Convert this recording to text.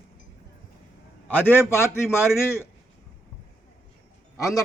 అదే పార్టీ మారిని అందరు.